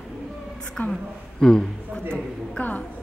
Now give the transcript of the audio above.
掴むことが。